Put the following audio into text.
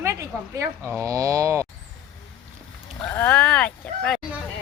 ไม่ติดความเปรี้ยว อ๋อ เออจัดไป